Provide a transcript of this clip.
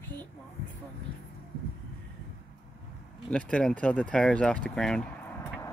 Paintwork for me. Lift it until the tire is off the ground.